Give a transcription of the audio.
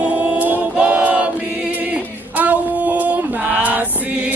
Ubomi awumasi.